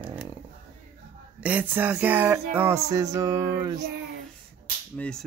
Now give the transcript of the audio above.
It's a cat. Oh, scissors. Yes. Mason.